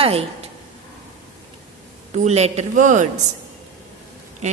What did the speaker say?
Two letter words.